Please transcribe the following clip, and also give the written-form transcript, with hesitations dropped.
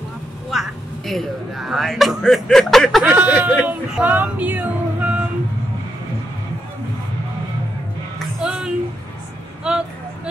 Why? Hell nah, I ain't gonna. Hum, you, hum. Un, unk.